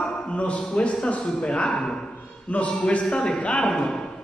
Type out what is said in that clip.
Nos cuesta superarlo, nos cuesta dejarlo.